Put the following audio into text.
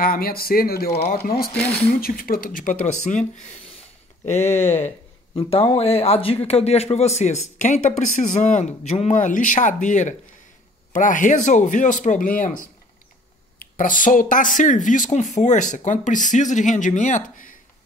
Ferramenta C, né, Deu Auto, não temos nenhum tipo de patrocínio. Então, a dica que eu deixo para vocês: quem está precisando de uma lixadeira para resolver os problemas, para soltar serviço com força, quando precisa de rendimento,